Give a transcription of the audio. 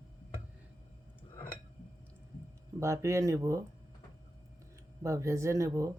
ভাপিয়ে নেব বা ভেজে নেব।